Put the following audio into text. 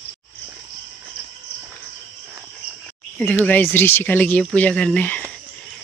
देखो गाइस, ऋषिका लगी है पूजा करने।